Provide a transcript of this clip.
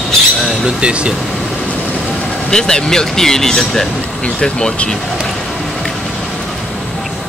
I don't taste yet. Tastes like milk tea really, just that. It tastes mochi.